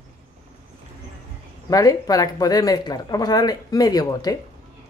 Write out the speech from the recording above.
¿Vale? Para poder mezclar. Vamos a darle medio bote.